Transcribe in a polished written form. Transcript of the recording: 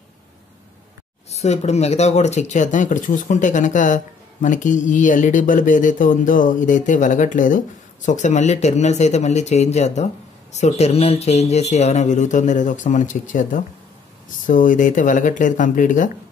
So ఇప్పుడు మిగతా కూడా చెక్ చేద్దాం. ఇక్కడ చూసుకుంటే కనుక మనకి ఈ ఎల్ఈడి బల్బ్ ఏదైతే ఉందో ఇదైతే వెలగట్లేదు. సో ఒకసారి మళ్ళీ టెర్మినల్స్ అయితే మళ్ళీ చేంజ్ చేద్దాం. So terminal change చేసి ఏమైనా వెలుగుతుందో లేదో ఒకసారి మనం చెక్ చేద్దాం. సో ఇదైతే వెలగట్లేదు కంప్లీట్గా.